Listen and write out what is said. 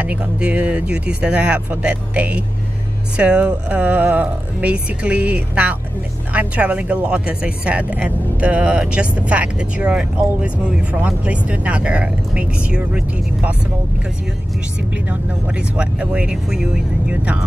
On the duties that I have for that day. So basically now I'm traveling a lot, as I said, and just the fact that you are always moving from one place to another makes your routine impossible, because you simply don't know what is waiting for you in the new town.